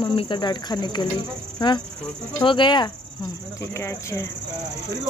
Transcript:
Mummy का डांट खाने के लिए। हाँ, हो गया। ठीक है, अच्छा।